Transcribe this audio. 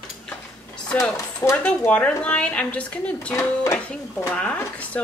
So for the waterline, I'm just gonna do, I think, black. So